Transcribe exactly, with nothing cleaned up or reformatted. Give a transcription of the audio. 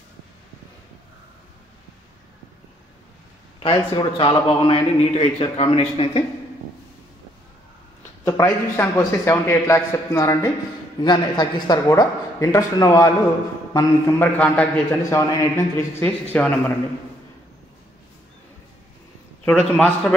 Tiles కూడా చాలా బాగున్నాయండి, నీట్గా ఇచ్చారు కాంబినేషన్ అయితే. సో ప్రైస్ విషయానికి వస్తే సెవెంటీ ఎయిట్ ల్యాక్స్ చెప్తున్నారండి, ఇంకా తగ్గిస్తారు కూడా. ఇంట్రెస్ట్ ఉన్న వాళ్ళు మన నెంబర్ కాంటాక్ట్ చేయొచ్చండి. Seven nine eight nine three six eight six seven number అండి. చూడొచ్చు మాస్టర్.